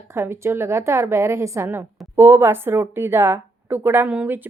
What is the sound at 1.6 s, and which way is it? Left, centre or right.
A woman's voice, right.